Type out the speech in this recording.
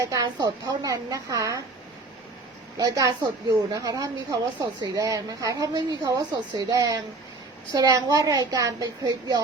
ายการสดเท่านั้นนะคะ รายการสดอยู่นะคะ ถ้ามีคำว่าสดสีแดงนะคะ ถ้าไม่มีคำว่าสดสีแดง แสดงว่ารายการเป็นคลิปย้อน